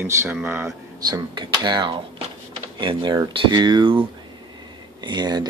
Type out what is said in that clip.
Some cacao in there too, and.